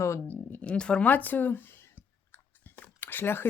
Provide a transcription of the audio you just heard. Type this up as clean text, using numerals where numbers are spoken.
Інформацію, шляхи.